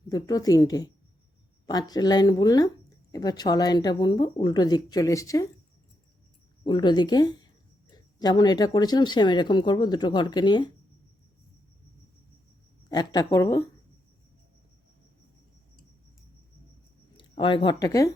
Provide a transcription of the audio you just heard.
দুটো, তিনটে, 5 লাইন বুনলাম। এবার 6 লাইনটা বুনবো। উল্টো দিক চলে এসছে, উল্টো দিকে যেমন এটা করেছিলাম সেম এরকম করব। দুটো ঘরকে নিয়ে একটা করব, আবার ঘরটাকে।